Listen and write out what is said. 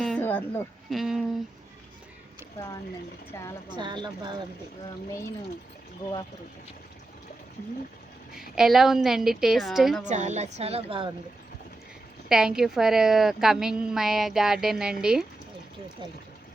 వాళ్ళు. బాగుందండి, చాలా బాగుంది. చాలా బాగుంది. Main Goa fruit. ఎలా ఉందండి టేస్ట్? చాలా చాలా బాగుంది. Thank you for coming my garden అండి. Thank you, thank you.